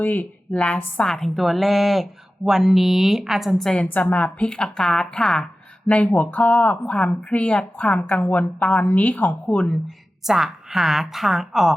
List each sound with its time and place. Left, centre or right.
0.0 s a woman's voice: left
0.5 s a woman's voice: centre
4.0 s a woman's voice: left; by 5.5 s centre
5.9 s a woman's voice: left
6.4 s a woman's voice: centre
6.8 s a woman's voice: left
8.2 s a woman's voice: left
8.5 s a woman's voice: centre
9.0 s a woman's voice: left
10.2 s a woman's voice: centre